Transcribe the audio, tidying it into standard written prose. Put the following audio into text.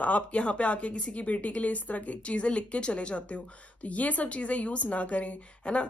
आप यहाँ पे आके किसी की बेटी के लिए इस तरह की चीजें लिख के चले जाते हो। तो ये सब चीजें यूज ना करें, है ना।